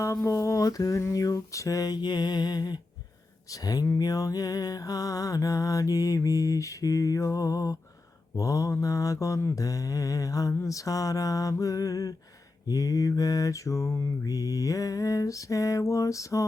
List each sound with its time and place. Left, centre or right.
0.3 s music: left
14.3 s music: left